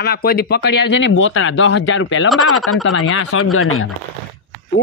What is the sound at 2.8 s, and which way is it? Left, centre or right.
Speech, left.